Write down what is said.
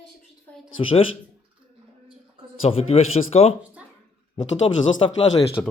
Słyszysz? Co, wypiłeś wszystko? No to dobrze, zostaw Klarze jeszcze.